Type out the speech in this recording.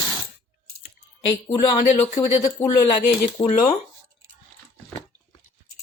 এই কুলো, আমাদের লক্ষ্মী পুজোতে কুলো লাগে, এই যে কুলো।